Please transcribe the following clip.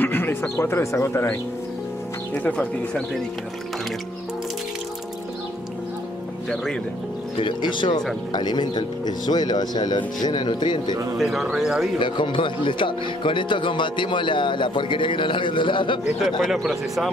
Esas cuatro desagotan ahí. Esto es fertilizante líquido también. Terrible. Pero eso alimenta el suelo, o sea, lo llena de nutrientes. Te lo reaviva. Con esto combatimos la porquería que nos largan de lado. Esto después lo procesamos.